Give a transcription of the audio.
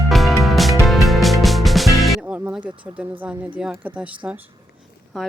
Beni ormana götürdüğünü zannediyor arkadaşlar.